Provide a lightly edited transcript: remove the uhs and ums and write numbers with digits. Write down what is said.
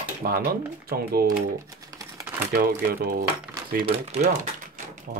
10,000원 정도 가격으로 구입을 했고요.